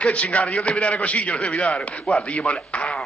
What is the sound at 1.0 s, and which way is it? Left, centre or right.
Speech, left.